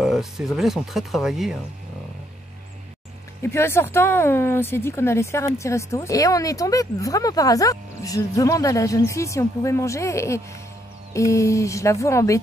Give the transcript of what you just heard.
Ces objets sont très travaillés, hein. Et puis en sortant, on s'est dit qu'on allait se faire un petit resto. Et on est tombé vraiment par hasard. Je demande à la jeune fille si on pouvait manger et je la vois embêtée.